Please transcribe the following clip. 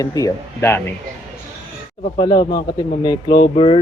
Oh. Dami. Ito pa pala mga katim, may clover.